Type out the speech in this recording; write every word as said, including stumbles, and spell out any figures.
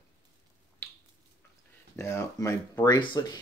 Now, my bracelet